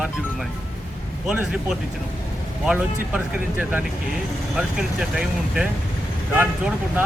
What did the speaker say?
చూపమని police report ఇచ్చినాం. వాళ్ళు వచ్చి పరిష్కరించే టైం ఉంటే దాన్ని చూడకుండా.